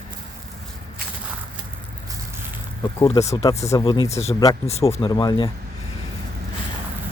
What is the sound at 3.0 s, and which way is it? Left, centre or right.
Speech, left.